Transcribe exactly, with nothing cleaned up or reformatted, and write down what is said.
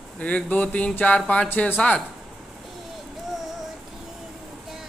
एक दो तीन चार पाँच छः सात। एक दो तीन।